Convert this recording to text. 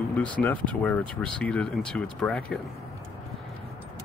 Loose enough to where it's receded into its bracket.